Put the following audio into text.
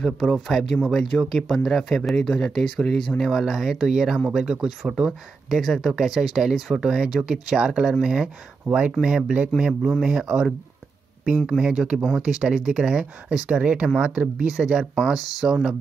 Pro 5G mobile जो कि 15 फरवरी 2023 को रिलीज़ होने वाला है। तो ये रहा मोबाइल का कुछ फ़ोटो, देख सकते हो कैसा स्टाइलिश फोटो है, जो कि 4 कलर में है, वाइट में है, ब्लैक में है, ब्लू में है और पिंक में है, जो कि बहुत ही स्टाइलिश दिख रहा है। इसका रेट है मात्र 20,590।